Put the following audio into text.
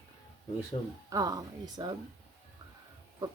Maisog. Oo, maisog.